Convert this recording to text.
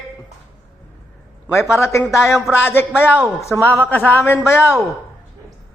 May parating tayong project, bayaw. Sumama ka sa amin, bayaw.